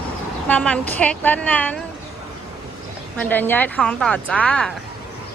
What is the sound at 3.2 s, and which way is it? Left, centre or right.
Speech, centre.